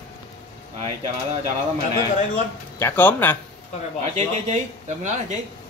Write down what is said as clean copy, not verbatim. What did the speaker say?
Rồi cho nó tấm hình nè. Vào đây luôn. Chả cốm nè. Chi, tụi mình nói là chi.